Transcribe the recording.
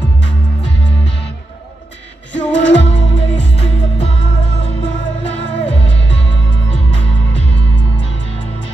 You will always be a part of my life.